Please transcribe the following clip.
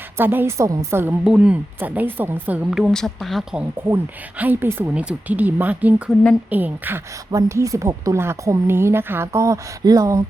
จะได้ส่งเสริมบุญ จะได้ส่งเสริมดวงชะตาของคุณ ให้ไปสู่ในจุดที่ดีมากยิ่งขึ้นนั่นเองค่ะ วันที่ 16 ตุลาคมนี้นะคะ ก็ลอง